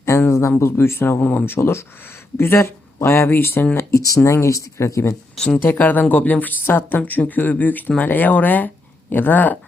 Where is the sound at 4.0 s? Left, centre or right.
Left.